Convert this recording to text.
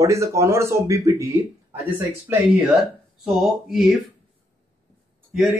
What is the converse of BPT? I just explain here. So if here